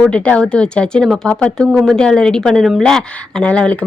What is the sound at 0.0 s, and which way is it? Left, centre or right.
A woman's voice, centre.